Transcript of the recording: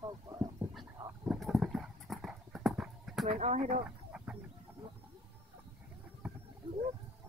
Mien o hei do.